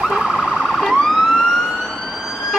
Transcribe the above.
(no speech)